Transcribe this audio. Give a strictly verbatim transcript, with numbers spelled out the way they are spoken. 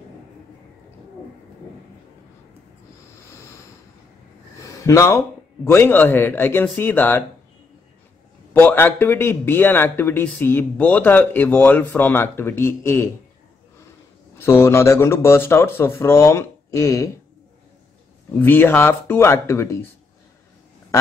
Now going ahead, I can see that for activity B and activity C both have evolved from activity A. So now they're going to burst out. So from A, we have two activities.